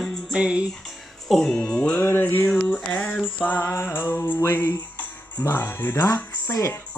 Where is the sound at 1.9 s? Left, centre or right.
Left.